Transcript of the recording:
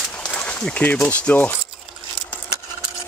The cable's still